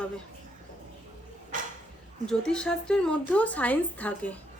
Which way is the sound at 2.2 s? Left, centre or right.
Centre.